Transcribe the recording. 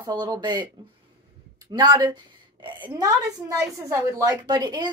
A little bit not as nice as I would like, but it is.